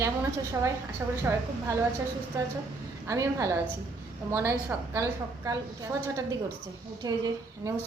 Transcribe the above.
কেমন আছো সবাই? আশা করি সবাই খুব ভালো আছো, সুস্থ আছো। আমিও ভালো আছি। তো মনে হয় সকাল সকাল উঠে 6:15টার দিকে উঠছে, উঠে ওই যে নিউজ।